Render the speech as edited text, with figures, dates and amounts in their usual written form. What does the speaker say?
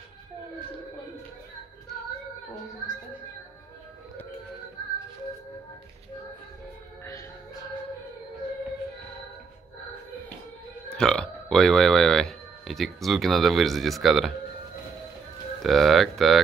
Ой, ой, ой, ой. Эти звуки надо вырезать из кадра. Так, так.